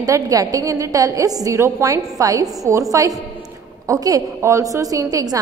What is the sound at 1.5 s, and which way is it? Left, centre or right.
A woman's voice, right.